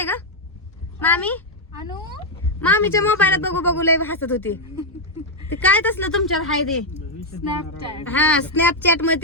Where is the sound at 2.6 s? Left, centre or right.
Centre.